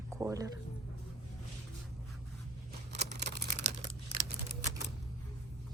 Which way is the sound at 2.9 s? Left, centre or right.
Right.